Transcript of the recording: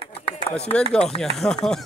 Ma si vergognano?